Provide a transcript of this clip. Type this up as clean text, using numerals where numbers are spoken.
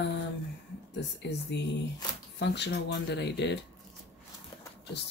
This is the functional one that I did, just